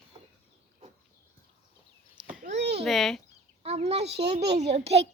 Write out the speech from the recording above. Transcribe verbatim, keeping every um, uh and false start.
Ve Abla şeye benziyor. Pek.